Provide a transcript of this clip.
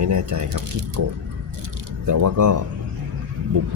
ไม่แน่ใจครับกิโกะ แต่ว่าก็ บุบ